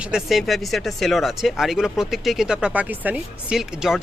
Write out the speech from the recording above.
সাথে সেম ফ্যাব্রিক্সের একটা সেলর আছে। আর এগুলো প্রত্যেকটাই কিন্তু আপনার পাকিস্তানি সিল্ক।